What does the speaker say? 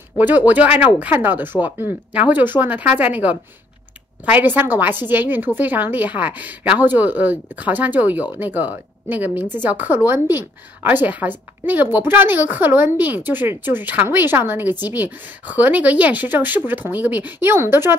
我就按照我看到的说，然后就说呢，她在那个怀着三个娃期间孕吐非常厉害，然后就好像就有那个名字叫克罗恩病，而且好像那个我不知道那个克罗恩病就是肠胃上的那个疾病和那个厌食症是不是同一个病，因为我们都知道。